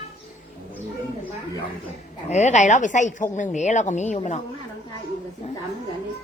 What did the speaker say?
เออไก่เราไปใส่อีกทงหนึ่งเดี๋ยวเราก็มีอยู่มันเนาะ หน้าหลังคาอีกละ13เหมือนนี่